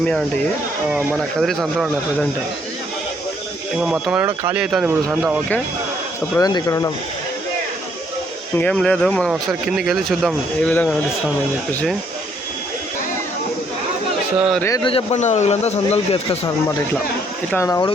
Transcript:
అంటే మన కదిరి సంతలో ఉన్నాయి ప్రజెంట్. ఇంకా మొత్తం కూడా ఖాళీ అవుతుంది ఇప్పుడు సంత. Okay, so present ఇక్కడ ఉన్నాం, ఇంకేం లేదు. మనం ఒకసారి కిందికి వెళ్ళి చూద్దాం ఏ విధంగా నడుస్తుంది అని చెప్పేసి. సో రేట్లు చెప్పండి, వాళ్ళంతా సంతలకి వేసుకొస్తారు అనమాట. ఇట్లా ఇట్లా నా.